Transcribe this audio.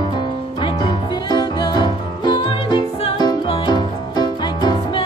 I can feel the morning sunlight. I can smell.